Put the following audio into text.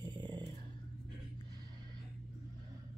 Yeah.